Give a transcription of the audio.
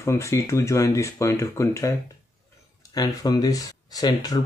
From C2 join this point of contact, and from this central